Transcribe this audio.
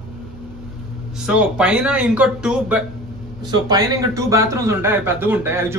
So పైన ఇంకో 2 bathrooms ఉంటాయి, అవి పెద్దగా ఉంటాయి, అవి.